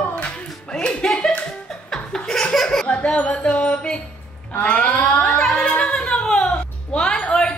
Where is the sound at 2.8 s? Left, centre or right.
Centre.